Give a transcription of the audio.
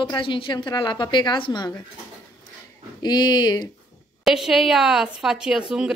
Pra gente entrar lá pra pegar as mangas. E deixei as fatias 1